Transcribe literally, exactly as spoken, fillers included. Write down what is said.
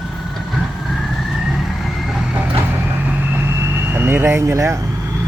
คันนี้แรงอยู่แล้ว